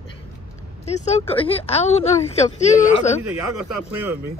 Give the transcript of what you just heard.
He's so cool. I don't know. He's confused. He said, you all going to stop playing with me.